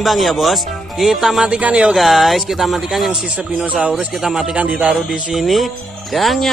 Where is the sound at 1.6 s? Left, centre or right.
Right.